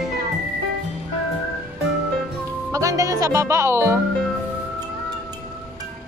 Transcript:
Maganda dun sa baba, oh.